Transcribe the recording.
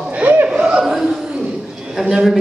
I've never been.